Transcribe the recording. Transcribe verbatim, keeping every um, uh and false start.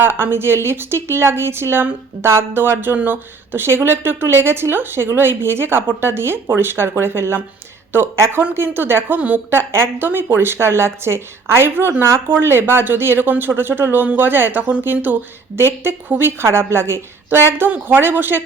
আমি যে লিপস্টিক লাগিয়েছিলাম দাগ দেওয়ার জন্য, তো সেগুলো একটু একটু লেগেছিলো, সেগুলো এই ভেজে কাপড়টা দিয়ে পরিষ্কার করে ফেললাম। তো এখন কিন্তু দেখো মুখটা একদমই পরিষ্কার লাগছে। আইব্রো না করলে বা যদি এরকম ছোট ছোট লোম গজায় তখন কিন্তু দেখতে খুবই খারাপ লাগে। তো একদম ঘরে বসে।